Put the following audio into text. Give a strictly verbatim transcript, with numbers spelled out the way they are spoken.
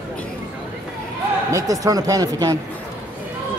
Make this turn a pen if you can.